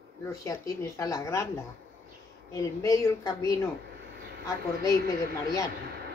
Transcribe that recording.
Los xatines a la Granda. En medio del camino acordéime de Mariana.